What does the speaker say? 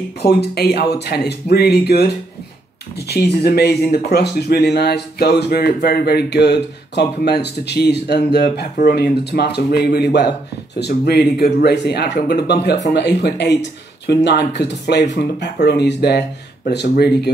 8.8 out of 10. It's really good. The cheese is amazing. The crust is really nice. Dough's very, very, very good. Complements the cheese and the pepperoni and the tomato really, really well. So it's a really good rating. Actually, I'm going to bump it up from an 8.8 to a 9 because the flavour from the pepperoni is there. But it's a really good.